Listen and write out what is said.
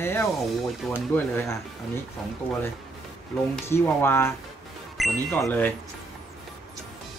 วโอ้ยตัวนึงด้วยเลยอ่ะอันนี้2ตัวเลย ลงคีวาวา ตัวนี้ก่อนเลย